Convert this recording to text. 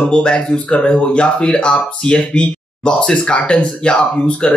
Jumbo bags use कर रहे हो या फिर आप CFB boxes, cartons या आप यूज कर रहे